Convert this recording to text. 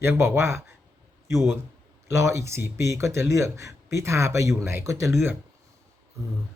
ยังบอกว่า อยู่รออีก4 ปีก็จะเลือกพิธาไปอยู่ไหนก็จะเลือก